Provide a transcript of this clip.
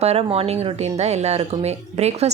Morning routine தான் எல்லாருக்குமே. Breakfast.